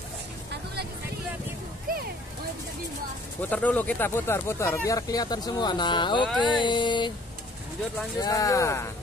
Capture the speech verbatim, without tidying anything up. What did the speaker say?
Aku lagi beli. Putar dulu kita, putar, putar biar kelihatan semua. Nah, oke. Lanjut, lanjut, ya. Lanjut.